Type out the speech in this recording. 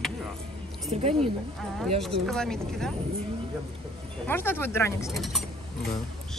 Строганину. Я жду. С пеламидки, да? Можно твой драник снять? Да.